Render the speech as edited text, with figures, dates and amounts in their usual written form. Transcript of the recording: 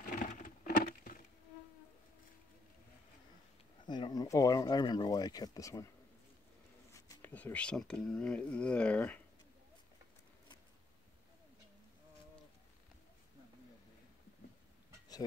I don't know. Oh, I remember why I kept this one. Because there's something right there. So